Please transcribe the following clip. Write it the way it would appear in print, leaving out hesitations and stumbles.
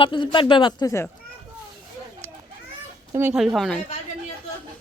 সব কিছু পেট ভরে ভাত খেয়েছে, তুমি খালি খাও নাই।